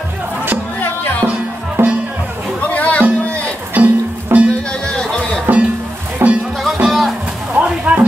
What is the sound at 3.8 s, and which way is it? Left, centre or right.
Music, right.